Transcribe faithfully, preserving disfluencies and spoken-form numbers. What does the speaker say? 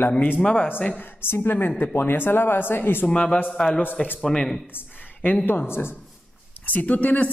La misma base, simplemente ponías a la base y sumabas a los exponentes. Entonces, si tú tienes